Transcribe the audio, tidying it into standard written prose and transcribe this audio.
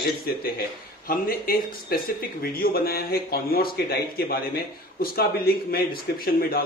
देते हैं। हमने एक स्पेसिफिक वीडियो बनाया है कॉन्योर्स के डाइट के बारे में, उसका भी लिंक मैं डिस्क्रिप्शन में डाल।